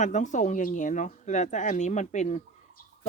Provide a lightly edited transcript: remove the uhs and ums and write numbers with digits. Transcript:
มันต้องทรงอย่างเงี้ยเนาะแล้วแต่อันนี้มันเป็น